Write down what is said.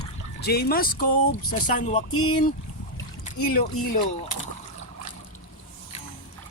Jema's Cove sa San Joaquin, Iloilo.